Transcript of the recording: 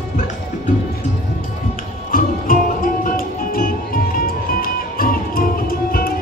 (no speech)